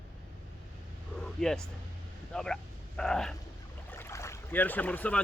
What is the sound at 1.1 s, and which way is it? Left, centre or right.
Vehicle, centre.